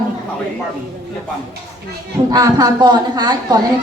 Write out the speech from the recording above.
คุณอาภากรนะคะ ก่อนหน้านี้